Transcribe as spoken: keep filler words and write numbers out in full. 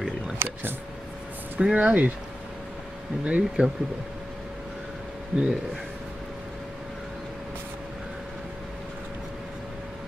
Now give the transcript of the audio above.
You like that, Chen. Open your eyes. You know you're comfortable. Yeah.